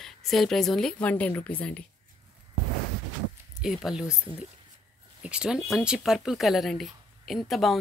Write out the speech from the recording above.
Sale price only 110 rupees అండి. ఇది పళ్ళు వస్తుంది. నెక్స్ట్ వన్ మంచి పర్పుల్ కలర్ అండి. ఎంత బాగుంది.